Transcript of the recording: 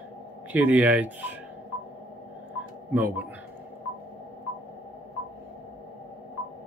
QDH, Melbourne.